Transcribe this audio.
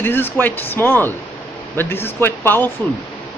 This is quite small, but this is quite powerful.